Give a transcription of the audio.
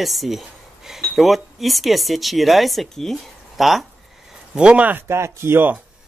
Eu vou esquecer, tirar isso aqui, tá? Vou marcar aqui, ó.